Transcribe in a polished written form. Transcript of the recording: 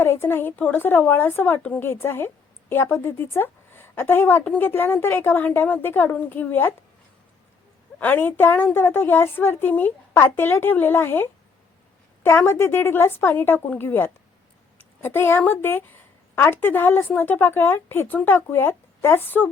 करायचं नाही, थोडंसं रवाळ असं वाटून घ्यायचं आहे या पद्धतीचं. आता हे वाटून घेतल्यानंतर एका भांड्यामध्ये काढून घेऊयात. आणि त्यानंतर आता गॅसवरती मी पातेलं ठेवलेलं आहे, त्यामध्ये 1.5 ग्लास पाणी टाकून घेऊयात. आता यामध्ये 8 ते 10 लसणाच्या पाकळ्या ठेचून टाकूयात. त्याचसोबत.